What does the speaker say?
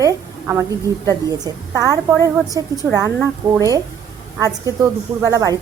আমাকে গিফটটা দিয়েছে। তারপরে হচ্ছে কিছু রান্না করে আজকে তো দুপুরবেলা বাড়ি।